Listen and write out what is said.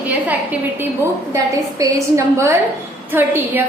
EVS activity book, that is page number 30. You have